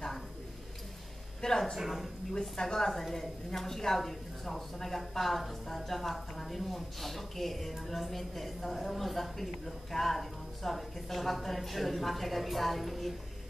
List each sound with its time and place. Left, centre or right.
1.4 s a sound: left
1.8 s speech: centre
2.5 s a woman's voice: centre